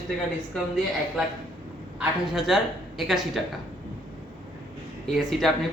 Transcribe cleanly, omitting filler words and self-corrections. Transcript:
টাকা ডিসকাউন্ট দিয়ে 1,28,081 টাকা। এই এসিটা আপনি।